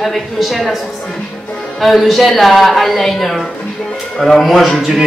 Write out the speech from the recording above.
Avec le gel à sourcils. Le gel à eyeliner. Alors moi je dirais.